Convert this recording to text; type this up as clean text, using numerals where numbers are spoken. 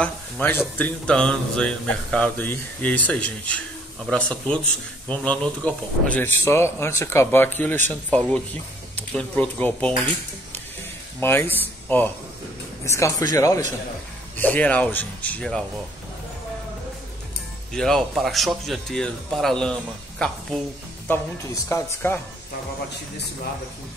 Mais de 30 anos aí no mercado aí. E é isso aí, gente. Um abraço a todos. Vamos lá no outro galpão. Mas, gente, só antes de acabar aqui, o Alexandre falou aqui. Eu tô indo pro outro galpão ali. Mas, ó, esse carro foi geral, Alexandre? Geral, gente, geral, ó. Geral, para-choque dianteiro, para-lama, capô. Tava muito riscado esse carro? Tava batido desse lado aqui.